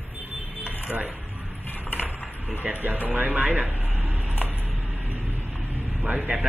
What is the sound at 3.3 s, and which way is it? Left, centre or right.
Speech, right.